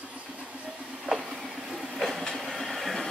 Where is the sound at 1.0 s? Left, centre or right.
Centre.